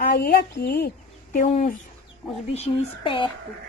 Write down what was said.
Aí aqui tem uns bichinhos espertos.